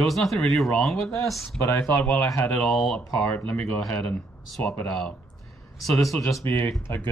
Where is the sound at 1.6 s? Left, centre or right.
Left.